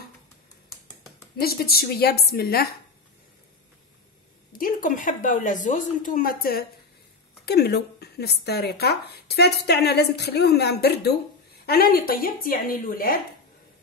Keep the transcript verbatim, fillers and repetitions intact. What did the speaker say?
نجبد شوية، بسم الله. ندير لكم حبه ولا زوز وأنتم تكملوا نفس الطريقة. التفاتف تاعنا لازم تخليوهم بردوا. أنا راني طيبت يعني الولاد.